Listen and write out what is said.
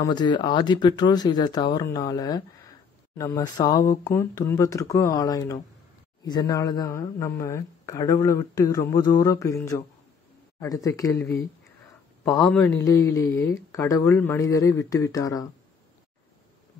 நமது ஆதி பெற்றோர் செய்த தவறுனால நம்ம சாவுக்கும் துன்பத்திற்கும் ஆளாயினோம். இதனால தான் நம்ம கடவுளை விட்டு ரொம்ப தூரம் பிரிஞ்சோம். அடுத்த கேள்வி, பாவ நிலையிலேயே கடவுள் மனிதரை விட்டுவிட்டாரா?